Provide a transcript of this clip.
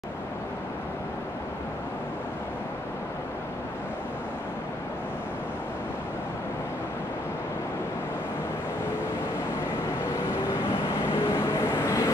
(no speech)